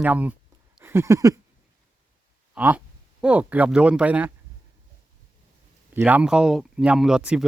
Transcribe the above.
ยำ เอาโอ้เกือบโดนไปนะ พี่ล้ำเขายำรถ10